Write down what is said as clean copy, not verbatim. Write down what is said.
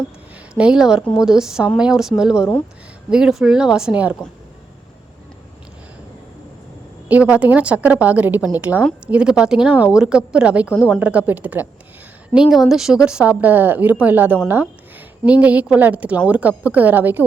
நெய்யில் வறுக்கும் போது செம்மையாக ஒரு ஸ்மெல் வரும், வீடு ஃபுல்லாக வாசனையாக இருக்கும். இப்போ பார்த்தீங்கன்னா சர்க்கரை பாகு ரெடி பண்ணிக்கலாம். இதுக்கு பார்த்தீங்கன்னா நான் ஒரு கப்பு ரவைக்கு வந்து 1.5 கப் எடுத்துக்கிறேன். நீங்கள் வந்து சுகர் சாப்பிட விருப்பம் இல்லாதவங்கன்னா நீங்கள் ஈக்குவலாக எடுத்துக்கலாம். ஒரு கப்புக்கு ரவைக்கு.